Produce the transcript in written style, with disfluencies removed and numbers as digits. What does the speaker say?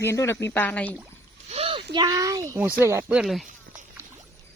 เพียนด้วยแล้วมีปลาอะไรอีก ยาย โอ้เสื้อยายเปื้อนเลย